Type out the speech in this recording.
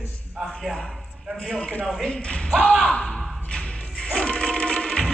Ach ja, dann sieh auch genau hin. Power!